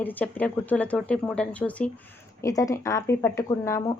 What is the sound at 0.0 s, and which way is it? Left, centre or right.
Speech, centre.